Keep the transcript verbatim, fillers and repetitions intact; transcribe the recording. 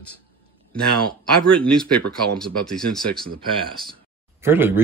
Now, I've written newspaper columns about these insects in the past. Fairly